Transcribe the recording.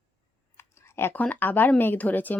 এখন আবার মেঘ ধরেছে।